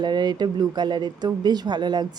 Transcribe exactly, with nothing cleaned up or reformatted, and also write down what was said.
আর এটা ব্লু কালারের, তো বেশ ভালো লাগছে।